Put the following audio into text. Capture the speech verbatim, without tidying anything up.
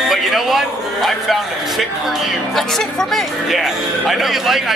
But you know what? I found a chick for you, brother. A chick for me? Yeah. I know you like. I